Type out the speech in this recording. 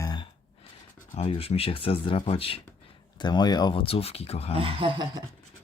A już mi się chce zdrapać te moje owocówki, kochane.